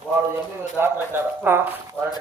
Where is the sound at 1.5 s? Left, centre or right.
Right.